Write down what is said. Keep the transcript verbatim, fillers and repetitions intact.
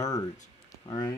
Birds. All right.